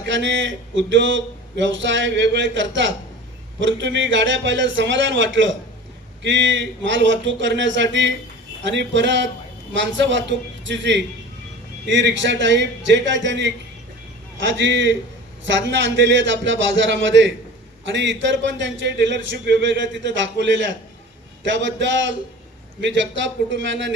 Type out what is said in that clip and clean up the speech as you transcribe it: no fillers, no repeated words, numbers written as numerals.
कारखाने, उद्योग, व्यवसाय वेगवेगळे करतात, परंतु मी गाड्या पाहिल्यास समाधान वाटलं की माल वाहतूक करण्यासाठी आणि परत माणसं वाहतूकची जी ई रिक्षा टाईप जे काय त्यांनी आज ही साधनं आणलेली आहेत आपल्या बाजारामध्ये आणि इतर पण त्यांचे डीलरशिप वेगवेगळ्या तिथे दाखवलेल्या आहेत, त्याबद्दल मी जगताप कुटुंबियांना.